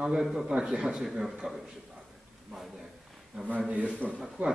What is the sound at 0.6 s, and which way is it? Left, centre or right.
A man's voice, centre.